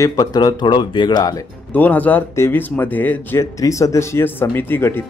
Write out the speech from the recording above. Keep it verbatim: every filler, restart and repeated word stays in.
हे पत्र थोडं वेगळं आलंय. दोन हजार तेवीस मध्ये जे त्रिसदस्यीय समिती गठीत.